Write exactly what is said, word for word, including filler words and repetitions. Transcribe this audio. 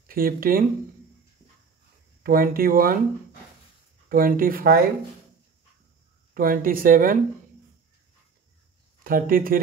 Fifteen, twenty one, twenty five, twenty seven, thirty three.